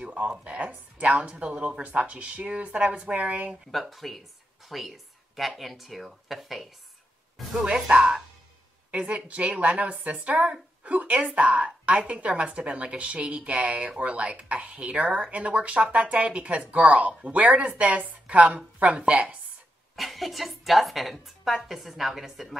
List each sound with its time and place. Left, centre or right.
0.0 s music: right
0.4 s a woman's voice: right
3.7 s a woman's voice: centre
7.5 s speech: right
8.9 s a woman's voice: right
20.0 s a woman's voice: centre